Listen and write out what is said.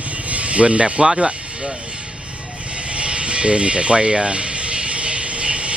Vườn đẹp quá chú ạ. Ok, mình sẽ quay.